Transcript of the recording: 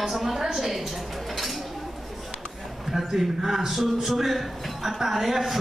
Causar uma tragédia. Para terminar, sobre a tarefa.